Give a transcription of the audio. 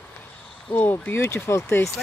Oh, beautiful taste.